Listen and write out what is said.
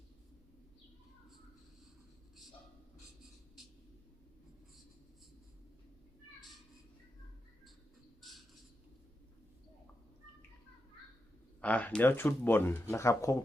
เดี๋ยวชุดบนนะครับโค้ง